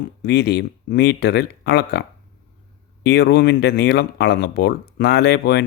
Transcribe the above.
വീതിയും മീറ്ററിൽ അളക്കാം. ഈ റൂമിന്റെ നീളം അളന്നപ്പോൾ 4.